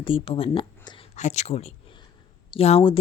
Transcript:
ದೀಪವನ್ನು ಹಚ್ಕೊಳ್ಳಿ. ಯಾವುದೇ.